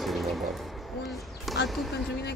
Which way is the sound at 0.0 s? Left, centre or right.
Centre.